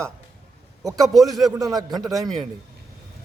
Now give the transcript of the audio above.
ఒక్క పోలీసు లేకుండా నాకు గంట టైం ఇవ్వండి.